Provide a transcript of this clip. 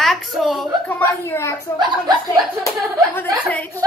Axel, come on here, Axel. Come on the stage. Come on the stage.